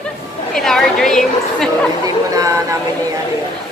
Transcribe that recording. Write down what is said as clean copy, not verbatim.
In our dreams. So, hindi muna namin i-ano yun.